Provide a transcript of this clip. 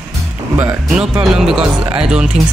But no problem, because I don't think